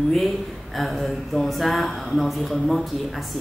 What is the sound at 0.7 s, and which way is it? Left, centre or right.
Speech, centre.